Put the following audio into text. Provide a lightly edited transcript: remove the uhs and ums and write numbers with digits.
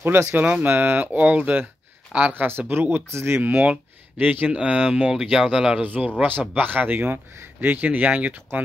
Xullas kalom, oldi orqasi 1.30lik mol, lekin molni gavdalari zo'r, rosa baqadigan, lekin yangi tuqqan.